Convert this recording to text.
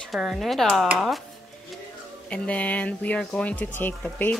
Turn it off. And then we are going to take the bay